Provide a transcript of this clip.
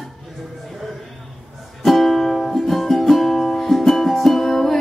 (no speech)